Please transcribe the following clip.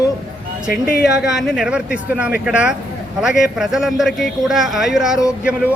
చండీ యాగాన్ని నిర్వర్తిస్తున్నాం ఇక్కడ. అలాగే ప్రజలందరికీ కూడా ఆయురారోగ్యములు,